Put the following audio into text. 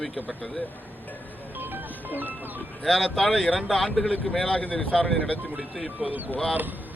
அறிவிக்கப்பட்டது. ஏறத்தாழ 2 ஆண்டுகளுக்கு மேலாக இந்த விசாரணை நடத்தி முடித்து இப்போது புகார்